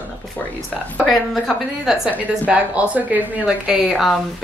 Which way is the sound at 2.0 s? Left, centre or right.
Centre.